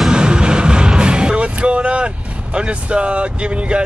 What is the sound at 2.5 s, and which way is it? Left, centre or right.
Speech, right.